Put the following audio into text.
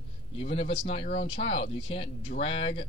Even if it's not your own child, you can't drag